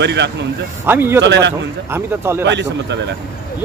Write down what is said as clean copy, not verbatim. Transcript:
गरिराख्नुहुन्छ? हामी यो त चलाइराख्नुहुन्छ? हामी त चलाइराख्छौँ। कहिलेसम्म चलाइराख्नुहुन्छ?